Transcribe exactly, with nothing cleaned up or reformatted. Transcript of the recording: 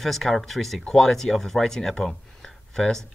First characteristic quality of writing a poem. First.